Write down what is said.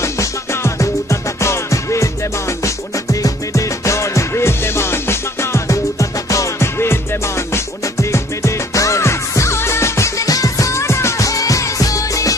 Who that a come? Wait the man, who no think me did done? Wait the man, who that a come? Wait the man, who no think me did done?